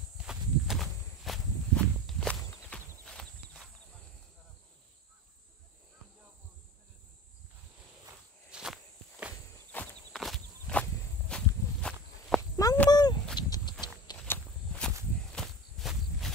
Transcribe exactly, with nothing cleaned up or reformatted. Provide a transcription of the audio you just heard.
망망.